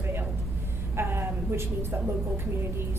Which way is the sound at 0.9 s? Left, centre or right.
Right.